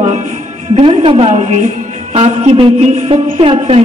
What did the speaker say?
आप घर कब आओगे? आपकी बेटी कब से आपका।